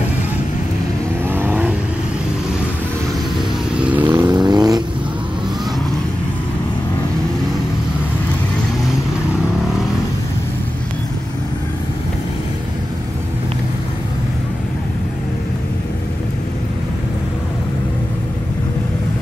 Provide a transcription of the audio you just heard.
(no speech)